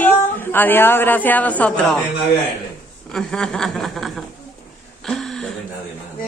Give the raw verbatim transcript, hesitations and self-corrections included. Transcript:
Adiós, gracias a vosotros. Ya no hay nadie más.